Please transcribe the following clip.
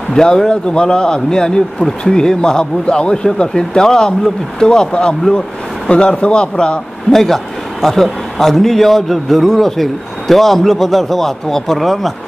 ज्यावेळेला तुम्हाला अग्नी आणि पृथ्वी हे महाभूत आवश्यक असेल त्यावेळा आम्लपित्त आम्ल पदार्थ वापरा, नाही का. असं अग्नी जेव्हा जरूर असेल तेव्हा आम्ल पदार्थ वापरणार ना.